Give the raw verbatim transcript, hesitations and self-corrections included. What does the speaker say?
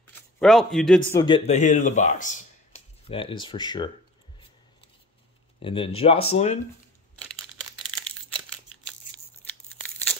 Well, you did still get the hit of the box. That is for sure. And then Jocelyn.